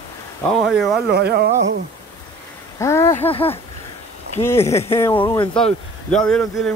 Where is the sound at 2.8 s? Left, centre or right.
Centre.